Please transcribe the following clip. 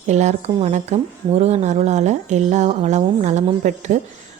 எல்லாருக்கும் வணக்கம். முருகன் அருளால் எல்லா வளமும் நலமும் பெற்று.